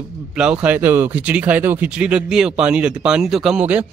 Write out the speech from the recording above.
पुलाव खाए थे, खिचड़ी खाए थे, वो खिचड़ी रख दी है और पानी रख दिया। पानी तो कम हो गया।